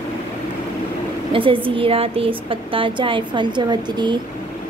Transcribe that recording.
जैसे ज़ीरा, तेज़पत्ता, जायफल, जावित्री।